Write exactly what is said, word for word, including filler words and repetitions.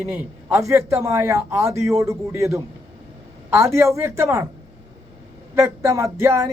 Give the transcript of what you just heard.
അവ്യക്തമായ ആദിയോടുകൂടിയതും. ആദി അവ്യക്തമാണ്. വ്യക്തമധ്യാനി.